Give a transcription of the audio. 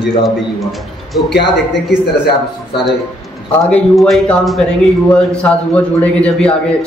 आप भी युवा हैं, तो क्या देखते हैं किस तरह से आप सारे आगे युवा ही काम करेंगे, युवा के साथ युवा जुड़ेंगे जब भी आगे।